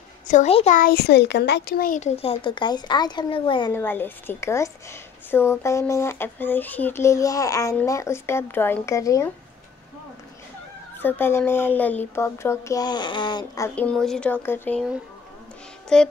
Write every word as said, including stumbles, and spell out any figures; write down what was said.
So hey guys, welcome back to my YouTube channel. तो guys आज हम लोग बनाने वाले स्टिकर्स। सो, पहले मैंने A four sheet ले लिया है एंड मैं उस पर अब ड्राइंग कर रही हूँ। सो, पहले मैंने लॉलीपॉप ड्रॉ किया है एंड अब इमोजी ड्रॉ कर रही हूँ। तो ये।